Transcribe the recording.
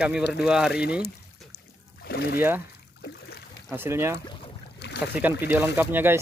Kami berdua hari ini. Ini dia hasilnya. Saksikan video lengkapnya, guys.